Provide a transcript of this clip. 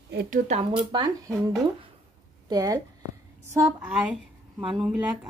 এইটো তামোল পাণ, সেন্দুৰ, তেল, চব আই মানুহবিলাক।